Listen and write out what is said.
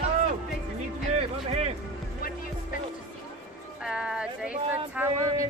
You need to move over here. What do you expect to see? The Eiffel Tower.